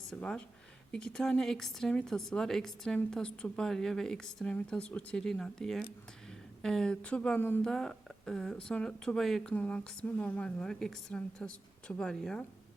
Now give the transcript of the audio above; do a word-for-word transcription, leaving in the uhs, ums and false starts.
Var. İki tane ekstremitası var. Extremitas tubaria ve extremitas uterina diye. E, tubanın da e, sonra tubaya yakın olan kısmı normal olarak extremitas tubaria.